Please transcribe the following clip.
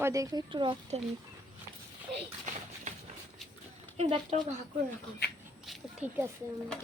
দেখে একটু রক্ত। ব্যাগটা ভাগ করে রাখো। ঠিক আছে।